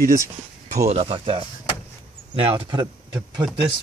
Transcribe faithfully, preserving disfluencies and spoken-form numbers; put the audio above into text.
You just pull it up like that. Now to put it, to put this